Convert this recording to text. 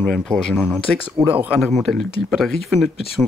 Oder ein Porsche 996 oder auch andere Modelle die Batterie findet bzw.